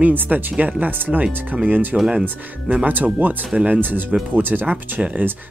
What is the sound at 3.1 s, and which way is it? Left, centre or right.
Speech, right.